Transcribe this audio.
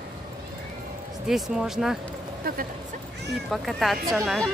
Здесь можно покататься и покататься на...